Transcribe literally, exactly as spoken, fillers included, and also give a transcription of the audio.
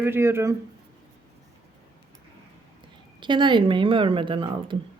Çeviriyorum. Kenar ilmeğimi örmeden aldım.